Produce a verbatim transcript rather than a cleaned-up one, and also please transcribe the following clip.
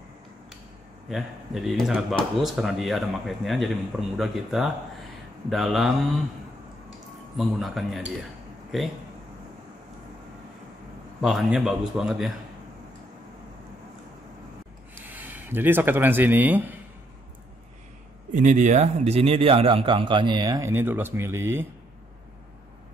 Ya, jadi ini sangat bagus karena dia ada magnetnya, jadi mempermudah kita dalam menggunakannya dia. Oke. Bahannya bagus banget ya. Jadi soket wrench ini, ini dia, di sini dia ada angka-angkanya ya. Ini dua belas mili.